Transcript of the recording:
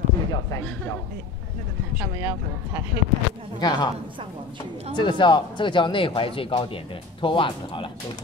这个叫三阴交。他们要博彩。你看哈，这个叫内踝最高点，对，脱袜子好了，都。